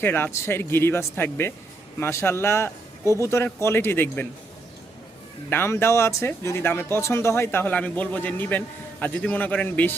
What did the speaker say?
রাজশাহীর গিরিবাজ থাকবে। মাশাআল্লাহ, কবুতরের কোয়ালিটি দেখবেন। দাম দেওয়া আছে, যদি দামে পছন্দ হয় তাহলে আমি বলবো যে নিবেন, আর যদি মনে করেন বেশি।